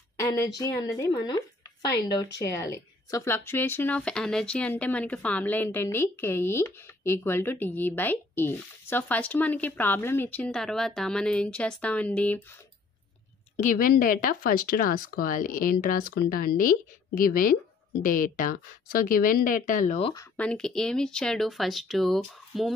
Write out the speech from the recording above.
Energy అన్నది మనం find out చేయాలి. So fluctuation of energy అంటే మనకి ఫార్ములా ఏంటండి? KE equal to dE by E. So first మనకి ప్రాబ్లం ఇచ్చిన తర్వాత మనం ఏం చేస్తామండి? Given data first రాసుకోవాలి. ఏంటి రాసుకుంటాం అండి? Given data. So given డేటాలో మనకి ఏమి ఇచ్చాడు? ఫస్ట్.